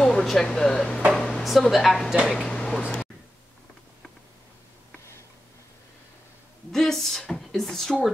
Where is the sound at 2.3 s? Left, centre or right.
Centre.